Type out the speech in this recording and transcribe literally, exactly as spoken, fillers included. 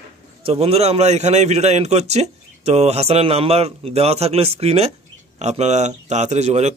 তো বন্ধুরা, আমরা এখানেই ভিডিওটা এন্ড করছি। তো হাসানের নাম্বার দেওয়া থাকলো স্ক্রিনে, আপনারা তাড়াতাড়ি যোগাযোগ।